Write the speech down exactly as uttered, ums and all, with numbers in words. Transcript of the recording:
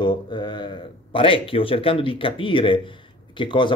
eh, parecchio, cercando di capire che cosa